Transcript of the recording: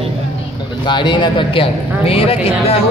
Karina Torquial. Mira que está.